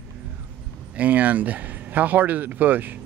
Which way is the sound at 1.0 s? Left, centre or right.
Right.